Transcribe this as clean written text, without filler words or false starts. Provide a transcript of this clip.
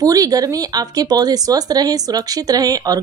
पूरी गर्मी आपके पौधे स्वस्थ रहें, सुरक्षित रहें और।